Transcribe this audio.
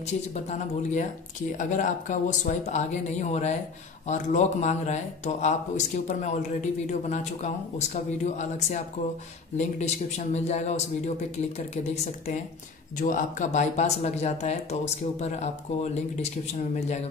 एक चीज़ बताना भूल गया कि अगर आपका वो स्वाइप आगे नहीं हो रहा है और लॉक मांग रहा है तो आप इसके ऊपर मैं ऑलरेडी वीडियो बना चुका हूँ, उसका वीडियो अलग से आपको लिंक डिस्क्रिप्शन मिल जाएगा, उस वीडियो पे क्लिक करके देख सकते हैं। जो आपका बाईपास लग जाता है तो उसके ऊपर आपको लिंक डिस्क्रिप्शन में मिल जाएगा।